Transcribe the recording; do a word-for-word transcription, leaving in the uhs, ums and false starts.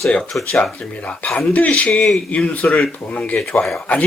좋지 않습니다. 반드시 임수를 보는 게 좋아요. 아니.